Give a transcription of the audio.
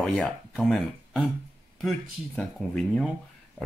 Alors il y a quand même un petit inconvénient.